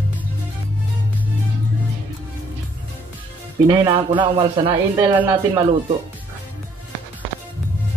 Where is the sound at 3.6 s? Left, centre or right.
Centre.